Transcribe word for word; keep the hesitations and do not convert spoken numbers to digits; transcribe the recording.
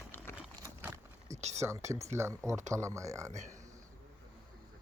iki santim falan ortalama yani.